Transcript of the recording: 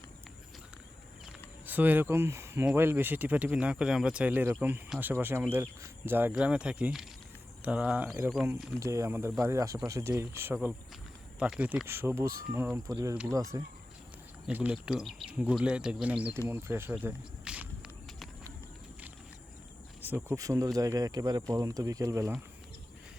So এরকম mobile বেশি টিপাটিপি না করে আমরা চাইলে এরকম আশেপাশে আমাদের যারা গ্রামে থাকি তারা এরকম যে আমাদের বাড়ির আশেপাশে যে সকল প্রাকৃতিক সবুজ মনোরম পরিবেশগুলো আছে এগুলো একটু ঘুরলে দেখবেন এমনিতেই মন ফ্রেশ হয়ে যায়। সো খুব সুন্দর জায়গা, একেবারে পড়ন্ত বিকেলবেলা।